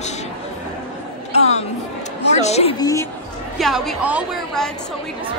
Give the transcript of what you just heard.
Large JV. Yeah, we all wear red, so we just